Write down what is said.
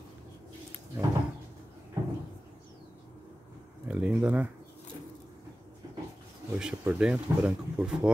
Olha lá. É linda, né? Roxa por dentro, branca por fora.